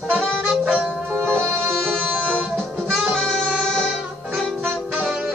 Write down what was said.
(no speech)